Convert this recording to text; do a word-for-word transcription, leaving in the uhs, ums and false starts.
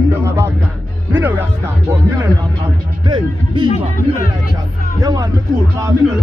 Down a Baghdad. Me no Rasta, but me no ram am. Benz, Beamer, me no like that. You want me cool car, me no.